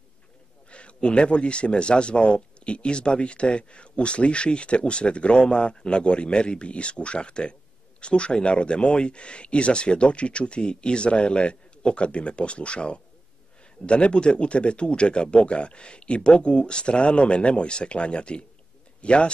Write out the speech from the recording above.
U nevolji si me zazvao i izbavih te, usliših te usred groma, na gori Meribi iskušah te. Slušaj, narode moj, i zasvjedočit ću ti, Izraele, okad bi me poslušao. Da ne bude u tebe tuđega Boga i Bogu stranome nemoj se klanjati. Ja